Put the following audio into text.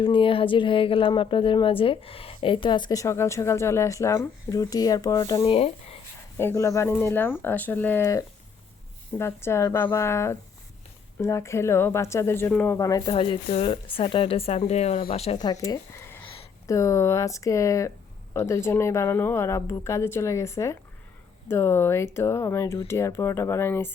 নিয়ে হাজির হয়ে গেলাম আপনাদের মাঝে। এই তো আজকে সকাল সকাল চলে আসলাম রুটি আর পরোটা নিয়ে, এগুলো বানিয়ে নিলাম। আসলে বাচ্চার বাবা না খেলেও বাচ্চাদের জন্য বানাইতে হয়, যেহেতু স্যাটারডে সানডে ওরা বাসায় থাকে, তো আজকে ওদের জন্যই বানানো। আর আব্বু কাজে চলে গেছে, তো এই তো আমি রুটি আর পরোটা বানিয়ে নিছি।